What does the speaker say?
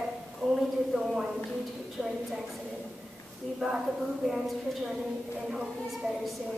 Only did the one due to Jordan's accident. We bought the blue bands for Jordan and hope he's better soon.